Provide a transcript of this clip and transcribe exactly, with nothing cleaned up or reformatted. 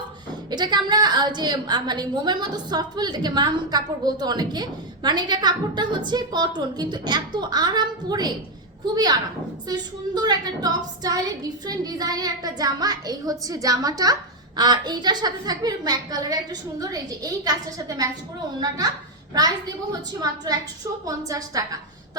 এটাকে আমরা আহ, যে আহ, মানে মোমের মতো সফট বলে এটাকে মাম কাপড় বলতো অনেকে। মানে এটা কাপড়টা হচ্ছে কটন, কিন্তু এত আরাম পরে, খুবই আরাম। তো সুন্দর একটা টপ স্টাইলে ডিফারেন্ট ডিজাইনের একটা জামা। এই হচ্ছে জামাটা, আর এইটার সাথে থাকবে এরকম এক কালারের একটা সুন্দর, এই যে এই কাজটার সাথে ম্যাচ করে ওড়নাটা। প্রাইস দেবো হচ্ছে মাত্র একশো পঞ্চাশ টাকা। তো।